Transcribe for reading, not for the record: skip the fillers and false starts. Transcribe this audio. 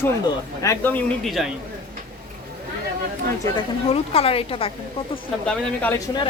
সুন্দর, একদম unique design. এই যে দেখেন হলুদ কালার, এটা দেখেন কত সুন্দর। সব দামি দামি কালেকশনের।